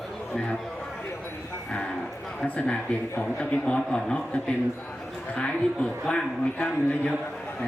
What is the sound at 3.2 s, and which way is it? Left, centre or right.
A man's voice, centre.